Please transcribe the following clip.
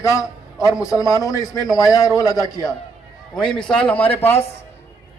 और मुसलमानों ने इसमें नुमाया रोल अदा किया। वही मिसाल हमारे पास।